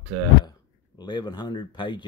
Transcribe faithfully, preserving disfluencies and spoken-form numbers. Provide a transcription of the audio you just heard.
uh, eleven hundred pages.